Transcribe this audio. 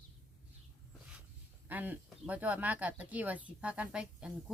อันบ่จอยมากะตะกี้ว่าสิพากันไปอัน